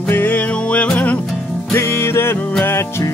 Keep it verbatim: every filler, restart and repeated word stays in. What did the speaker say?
Men and women gave that right to.